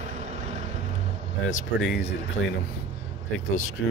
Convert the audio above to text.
And it's pretty easy to clean them. Take those screws.